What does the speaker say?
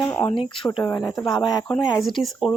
অনেক ছোটোবেলায়। তো বাবা এখনও as it is.